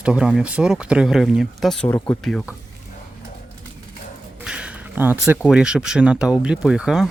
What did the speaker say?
100 грамів 43 гривні та 40 копійок. Цикорій, шипшина та обліпиха.